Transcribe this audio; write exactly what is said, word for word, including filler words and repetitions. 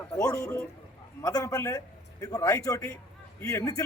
కోడూరు, మదనపల్లె, మీకు రాయచోటి, ఈ ఎన్ని జిల్లా.